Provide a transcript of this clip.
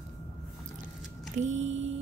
The